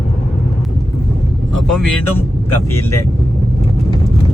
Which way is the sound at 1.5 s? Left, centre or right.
Centre.